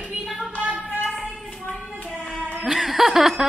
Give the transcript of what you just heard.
Pinaka-vlog ka. Say good morning again.